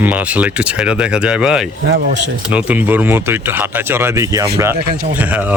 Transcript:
মাশাআল্লাহ, একটু ছাইরা দেখা যায় ভাই? হ্যাঁ অবশ্যই। নতুন বোর মতো একটু হাঁটা চড়া দেখি আমরা। দেখেন, সমস্যা।